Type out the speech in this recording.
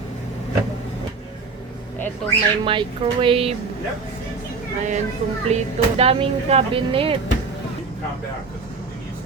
Ito may microwave. Ayan, kumpleto. Daming cabinet.